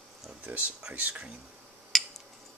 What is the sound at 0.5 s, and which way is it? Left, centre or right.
Speech, right.